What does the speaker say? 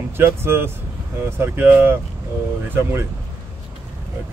आमच्याच सारख्या ह्याच्यामुळे.